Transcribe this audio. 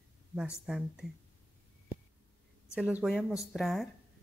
Bastante. Se los voy a mostrar.